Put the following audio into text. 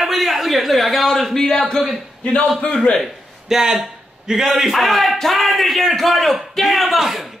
Look here, I got all this meat out cooking, getting all the food ready. Dad, you're going to be fine. I don't have time this year to carve no damn pumpkin.